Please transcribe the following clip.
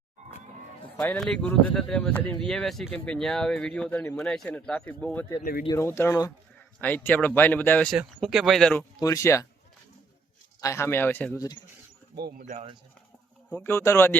Finally ગુરુ દત્તાત્રેય અમે ચડીને વી આવ્યા છીએ, કેમ કે ત્યાં હવે વિડીયો ઉતારવાની મનાય છે અને ટ્રાફિક બહુ હતી એટલે વિડીયો ઉતારવાનો. અહીંથી આપણા ભાઈને બધા આવે છે. શું કે ભાઈ તારું પુરુષિયા આ સામે આવે છે દૂસરી. બહુ મજા આવે છે. હું કેવું તારું આદિ?